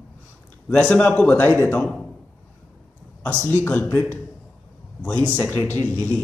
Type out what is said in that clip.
वैसे मैं आपको बता ही देता हूं, असली कल्प्रिट वही सेक्रेटरी लिली।